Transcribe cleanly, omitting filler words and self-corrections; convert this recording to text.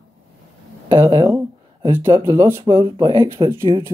LL, has dubbed the Lost World by experts due to